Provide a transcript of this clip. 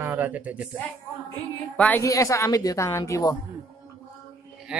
Ora cedek-cedek. Pak, iki es amit di tangan kiwa.